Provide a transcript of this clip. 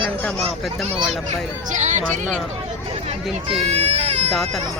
అంతా మా పెద్దమ్మ వాళ్ళ అబ్బాయి, మా అన్న దీనికి దాత అన్నమాట.